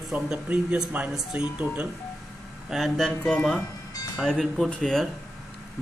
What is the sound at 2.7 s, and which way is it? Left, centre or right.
Speech, centre.